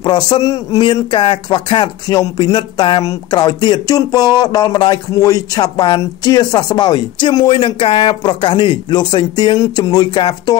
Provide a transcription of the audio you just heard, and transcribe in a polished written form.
ប្រសិនមានការខ្វះខាតខ្ញុំពិនិត្យតាមក្រោយទៀត។ ជូនពរដល់ម្ដាយក្មួយឆាប់បានជាសះស្បើយ។ ជាមួយនឹងការប្រកាសនេះ លោកសេងទៀងជំនួយការផ្ទាល់